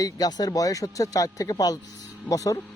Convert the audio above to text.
এই গাছের বয়স হচ্ছে 4 থেকে 5 বছর।